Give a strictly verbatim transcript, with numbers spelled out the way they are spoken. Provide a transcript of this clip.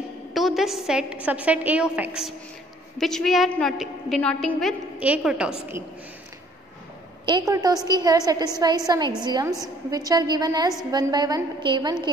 To this set, subset A of X, which we are not denoting with A Kuratowski. A Kuratowski here satisfies some axioms which are given as one by one, K one, K.